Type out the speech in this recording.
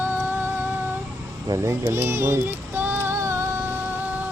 Galing, galing, boy. Nalilito.